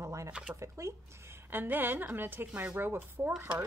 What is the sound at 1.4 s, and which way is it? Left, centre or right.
A woman's voice, right.